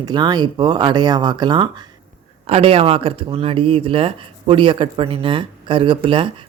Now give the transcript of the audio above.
இப்போது அடையா வாக்கலாம். அடையா வாக்கிறதுக்கு முன்னாடி இதில் பொடியாக கட் பண்ணின கருவேப்பிலை,